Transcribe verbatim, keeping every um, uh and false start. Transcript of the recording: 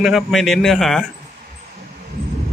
นะครับ ไม่เน้นเนื้อหา